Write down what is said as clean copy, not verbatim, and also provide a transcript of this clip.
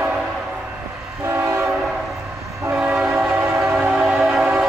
(no speech)